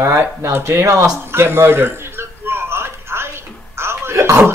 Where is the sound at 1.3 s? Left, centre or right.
Right.